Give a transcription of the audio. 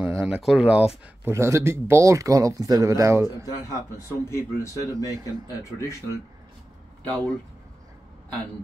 And I cut it off, but it had a big bolt going up instead of a dowel. If that happens, some people, instead of making a traditional dowel and